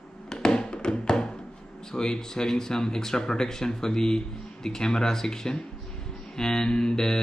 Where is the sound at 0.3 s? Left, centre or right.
Centre.